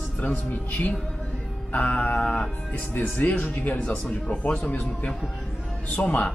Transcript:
Transmitir esse desejo de realização de propósito, ao mesmo tempo somar.